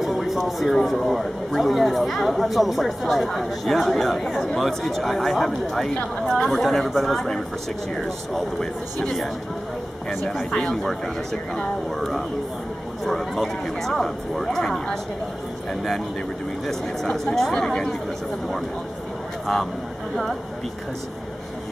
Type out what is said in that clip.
To the series or bringing, you know, it's almost like a play. Kind of. Yeah. Well, I worked on Everybody Loves Raymond for 6 years, all the way to the end. And then I didn't work on a sitcom for a multi-camera sitcom for 10 years. And then they were doing this, and it's not as interesting again because of Norman. Because